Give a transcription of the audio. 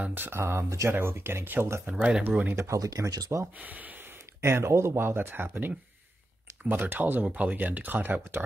the Jedi will be getting killed left and right and ruining their public image as well. And all the while that's happening, Mother Talzin will probably get into contact with Darth